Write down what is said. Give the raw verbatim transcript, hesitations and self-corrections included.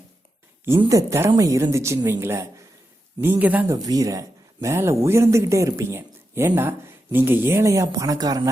இந்த திறமை இருந்துச்சுன்னு வைங்களேன், நீங்க தாங்க வீரன், மேல உயர்ந்துகிட்டே இருப்பீங்க. ஏன்னா நீங்க ஏழையா பணக்காரனா.